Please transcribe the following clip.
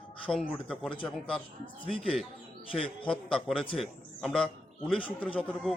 সংগঠিত করেছে এবং তার স্ত্রীকে সে হত্যা করেছে। আমরা পুলিশ সূত্রে যতটুকু।